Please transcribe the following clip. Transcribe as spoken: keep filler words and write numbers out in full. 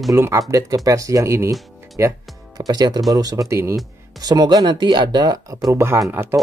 Belum update ke versi yang ini ya, ke versi yang terbaru seperti ini. Semoga nanti ada perubahan atau